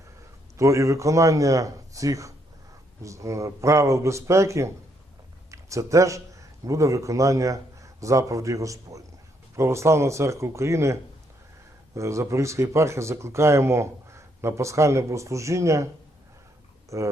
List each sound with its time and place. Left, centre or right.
0.5 s a man's voice: right
11.9 s speech: right
16.9 s speech: right